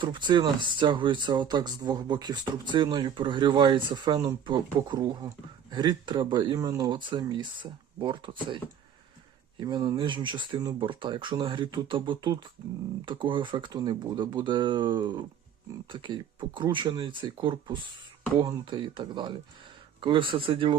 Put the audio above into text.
Струбцина стягується отак з двох боків струбциною, прогрівається феном по кругу. Гріть треба іменно оце місце, борт оцей. Іменно нижню частину борта. Якщо нагріть тут або тут, такого ефекту не буде. Буде такий покручений цей корпус, погнутий і так далі. Коли все це діло